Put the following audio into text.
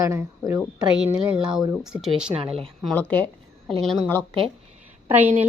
ഒരു ട്രെയിനിലുള്ള ഒരു സിറ്റുവേഷൻ ആണല്ലേ. നമ്മളൊക്കെ അല്ലെങ്കിൽ നിങ്ങളൊക്കെ ട്രെയിനിൽ.